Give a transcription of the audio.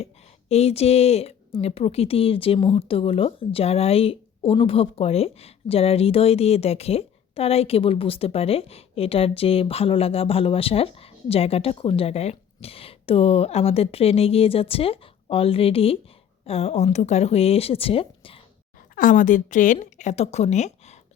এই যে প্রকৃতির যে মুহূর্তগুলো যারাই অনুভব করে, যারা হৃদয় দিয়ে দেখে, তারাই কেবল বুঝতে পারে এটার যে ভালো লাগা, ভালোবাসার জায়গাটা কোন জায়গায়। তো আমাদের ট্রেন এগিয়ে যাচ্ছে, অলরেডি অন্ধকার হয়ে এসেছে। আমাদের ট্রেন এতক্ষণে।